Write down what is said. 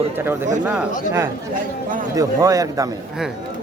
চারটা করে দেখলেন না? হ্যাঁ। যদি হয় এক দামে। হ্যাঁ।